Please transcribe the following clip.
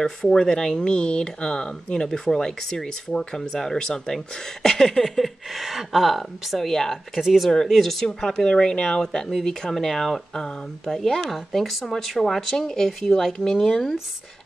Four that I need, you know, before like series 4 comes out or something. So yeah, because these are super popular right now with that movie coming out. But yeah, thanks so much for watching. If you like Minions